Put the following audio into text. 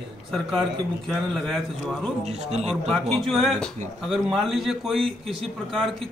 सरकार के मुखिया ने लगाया था जो आरोप। और बाकी जो है, अगर मान लीजिए कोई किसी प्रकार की।